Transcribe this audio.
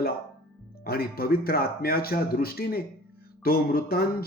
आणि पवित्र आत्म्याच्या दृष्टीने तो मृतांच्या.